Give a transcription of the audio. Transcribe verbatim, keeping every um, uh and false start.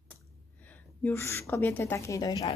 Już kobiety takiej dojrzałej.